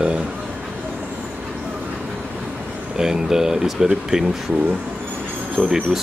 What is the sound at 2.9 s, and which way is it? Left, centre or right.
Speech, centre.